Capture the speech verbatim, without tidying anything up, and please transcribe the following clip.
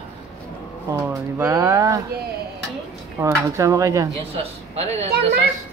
Oh, di ba? Oh, magsama kayo dyan. Yung sauce. Pare, the sauce.